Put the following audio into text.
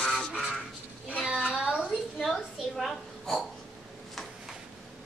No, no, zero.